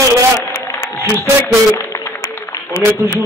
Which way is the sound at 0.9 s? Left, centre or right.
Left.